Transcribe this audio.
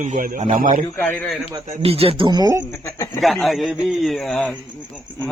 અને અમારે ડીજે ધુમુ એ બી.